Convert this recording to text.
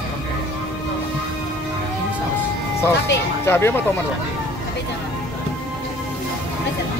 Saus cabai apa tomat, Bang? Cabai jangan.